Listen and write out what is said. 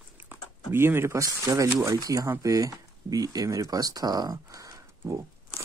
BA मेरे पास क्या value आई थी यहाँ पे, BA मेरे पास था वो।